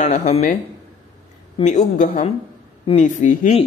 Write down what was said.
હમે મિઉગ્ગહમ નિસિહિ.